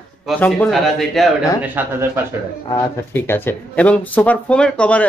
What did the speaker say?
সম্পূর্ণ ছাড়া যেটা ওটা মানে 7500 টাকা। আচ্ছা ঠিক আছে। এবং সোফার ফোমের কভার।